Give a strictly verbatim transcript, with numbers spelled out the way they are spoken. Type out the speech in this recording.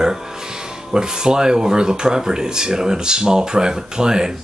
Would fly over the properties, you know, in a small private plane.